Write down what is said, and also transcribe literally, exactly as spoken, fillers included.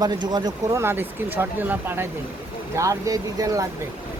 যোগাযোগ করুন আর স্ক্রিনশট নিয়ে না পাঠাই দিন, যার যে ডিজাইন লাগবে।